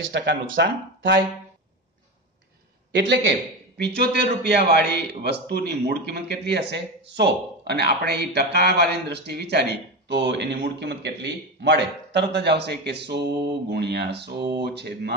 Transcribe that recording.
ટકા નુકસાન થાય. એટલે કે 75 રૂપિયા વાળી વસ્તુની મૂળ કિંમત કેટલી હશે? 100. અને આપણે એ ટકાવારીની દ્રષ્ટિએ વિચારી તો એની મૂળ કિંમત કેટલી મળે? તરત જ આવશે કે 100 ગુણ્યા 100 છેદમાં.